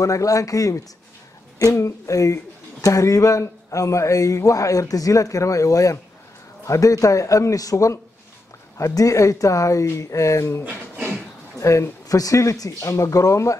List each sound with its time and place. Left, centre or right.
0.0 s speech: left
1.6 s speech: left
10.6 s a sound: right
11.6 s speech: left